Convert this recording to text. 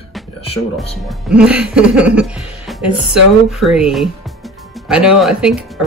Yeah, show it off some more. It's so pretty. I know, I think